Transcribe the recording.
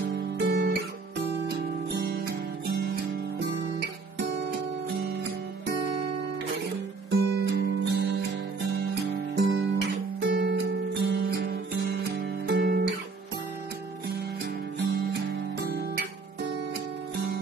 (no speech)